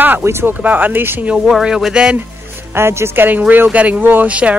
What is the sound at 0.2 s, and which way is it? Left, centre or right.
Speech, right.